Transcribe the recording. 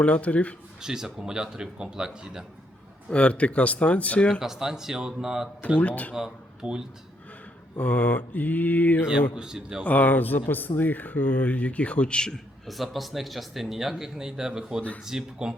Акумуляторів, 6 акумуляторів в комплекті йде. РТК станція РТК станція одна, пульт. Тринога, пульт, і ємкості для а охолодження. запасних яких хоч Запасних частин ніяких не йде, виходить зіп.